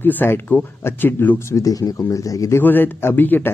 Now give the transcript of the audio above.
की साइड को अच्छी लुक्स भी देखने को मिल जाएगी। देखो शायद अभी के टाइम।